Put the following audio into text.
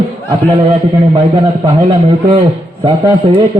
आपल्याला या ठिकाणी मैदानात पाहायला मिळतोय. 7-1.